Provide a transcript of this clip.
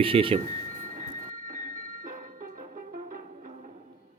విశేషం.